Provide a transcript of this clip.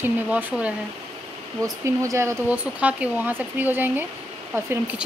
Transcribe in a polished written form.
में वॉश हो रहा है, वो स्पिन हो जाएगा तो वो सुखा के वहाँ से फ्री हो जाएंगे और फिर हम किचन।